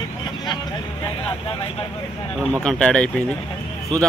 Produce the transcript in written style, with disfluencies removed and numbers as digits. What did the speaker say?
ముఖం టైర్డ్ అయిపోయింది. చూద్దాం.